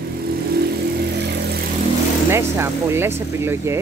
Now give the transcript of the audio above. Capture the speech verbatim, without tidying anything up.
Μέσα πολλές επιλογές.